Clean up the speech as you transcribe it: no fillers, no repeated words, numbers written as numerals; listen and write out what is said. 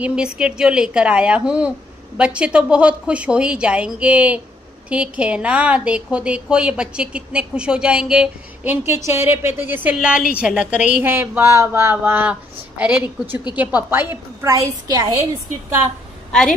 Cream biscuit जो लेकर आया हूँ, बच्चे तो बहुत खुश हो ही जाएंगे, ठीक है ना। देखो देखो ये बच्चे कितने खुश हो जाएंगे, इनके चेहरे पे तो जैसे लाली झलक रही है। वाह वाह वाह। अरे रिक्कू चुक्की के पापा, ये प्राइस क्या है बिस्किट का? अरे।